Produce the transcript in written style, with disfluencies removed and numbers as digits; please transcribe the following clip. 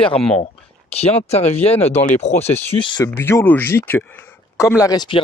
Ferments qui interviennent dans les processus biologiques comme la respiration.